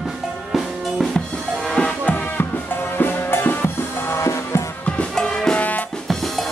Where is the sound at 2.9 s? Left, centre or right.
Left.